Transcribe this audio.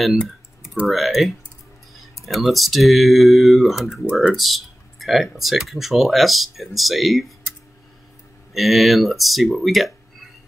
Gray. And let's do 100 words. Okay, let's hit Control S and save. And let's see what we get.